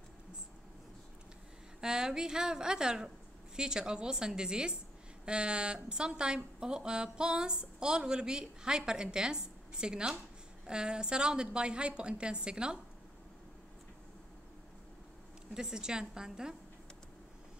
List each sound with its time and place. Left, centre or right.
1.8 s speech: centre
15.5 s speech: centre